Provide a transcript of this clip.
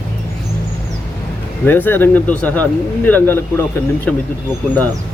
వ్యవసాయ రంగంతో సహా అన్ని రంగాలకు కూడా ఒక నిమిషం విద్యుత్ పోకుండా.